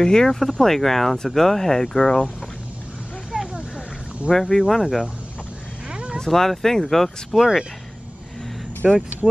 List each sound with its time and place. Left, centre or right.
0.0 s speech: left
0.3 s speech: centre
3.3 s vehicle: right
4.3 s speech: centre
5.9 s vehicle: right
6.1 s speech: centre
8.8 s speech: centre